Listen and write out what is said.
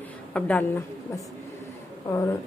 अब डालना बस। और।